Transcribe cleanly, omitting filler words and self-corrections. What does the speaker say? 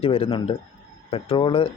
വരുന്നുണ്ട്. പെട്രോള്.